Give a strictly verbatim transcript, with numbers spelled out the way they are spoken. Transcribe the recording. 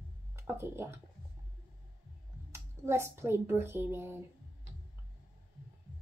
Okay, yeah. Let's play Brookhaven.